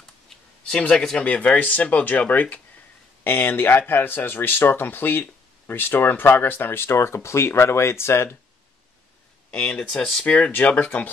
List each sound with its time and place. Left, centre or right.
0.3 s a sound: centre
1.1 s speech: left
9.5 s speech: centre